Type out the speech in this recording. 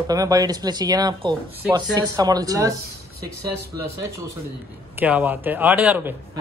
रुपये में बड़ी डिस्प्ले चाहिए ना आपको, और 6 का मॉडल चाहिए। 6S plus है, 64 GB। क्या बात है, 8000 रुपये।